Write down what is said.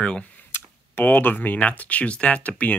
Bold of me not to choose that to be